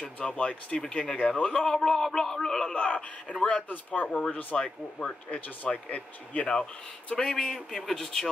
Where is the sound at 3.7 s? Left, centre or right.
Left.